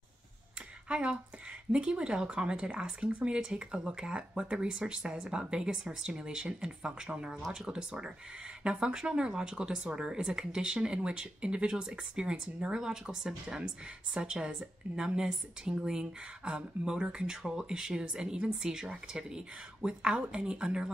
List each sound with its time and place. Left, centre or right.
0.8 s speech: right